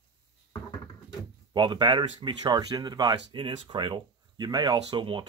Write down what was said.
While the batteries can be charged in the device in its cradle, you may also want